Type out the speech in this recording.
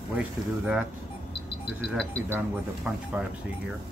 Ways to do that. This is actually done with the punch biopsy here.